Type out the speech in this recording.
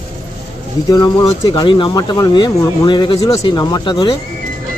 দ্বিতীয় নম্বর হচ্ছে গাড়ির নাম্বারটা আমার মেয়ে মনে রেখেছিলো, সেই নাম্বারটা ধরে।